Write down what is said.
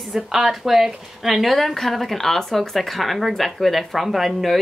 Of artwork, and I know that I'm kind of like an asshole because I can't remember exactly where they're from, but I know